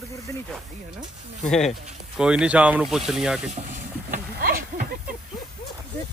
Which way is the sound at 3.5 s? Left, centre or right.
Centre.